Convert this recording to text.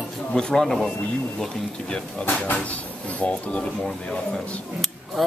With Rondell, were you looking to get other guys involved a little bit more in the offense?